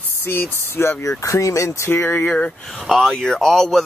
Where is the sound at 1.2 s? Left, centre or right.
Left.